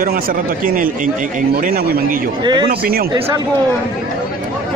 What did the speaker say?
Hace rato aquí en Morena, Huimanguillo. ¿Alguna opinión? Es algo.